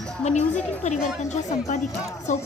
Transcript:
व न्यूज 18 परिवर्तनच्या संपादिका सौ.